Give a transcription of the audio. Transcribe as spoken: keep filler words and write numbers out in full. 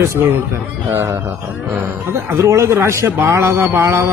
ಕೇಸ್ಗಳು ನೋಡ್ತಾರೆ. ಹಾ ಹಾ ಹಾ ಹಾ ಅದ ಅದ್ರೊಳಗೆ ರಹಸ್ಯ ಬಾಳ ಅದ, ಬಾಳ ಅದ.